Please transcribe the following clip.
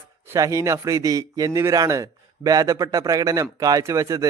ഷഹീൻ അഫ്രീദി എന്നിവരാണ് ഭേദപ്പെട്ട പ്രകടനം കാഴ്ചവെച്ചത്.